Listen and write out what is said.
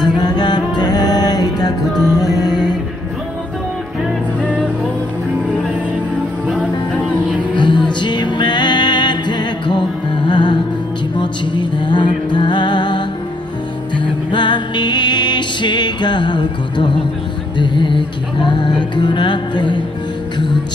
つながっていたくて、初めてこんな気持ちになった。たまにしか会うことできなくなって。